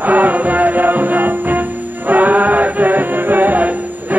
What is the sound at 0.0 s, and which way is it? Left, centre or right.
Music, right.